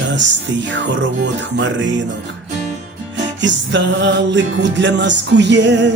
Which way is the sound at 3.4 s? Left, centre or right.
Right.